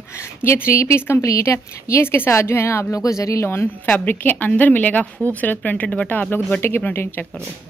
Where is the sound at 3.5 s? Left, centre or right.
Left.